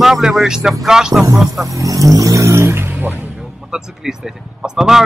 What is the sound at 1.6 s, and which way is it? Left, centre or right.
Vehicle, right.